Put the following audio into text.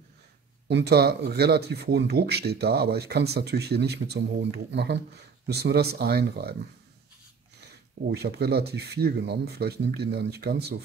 Unter relativ hohem Druck steht da, aber ich kann es natürlich hier nicht mit so einem hohen Druck machen. Müssen wir das einreiben. Oh, ich habe relativ viel genommen. Vielleicht nimmt ihr da nicht ganz so